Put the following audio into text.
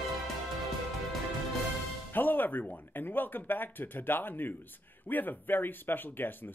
Hello everyone, and welcome back to TaDa News. We have a very special guest in the